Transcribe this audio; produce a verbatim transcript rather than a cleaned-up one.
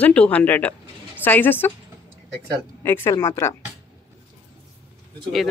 Two hundred. Sizes? X L. X L ಮಾತ್ರ. ಇದು.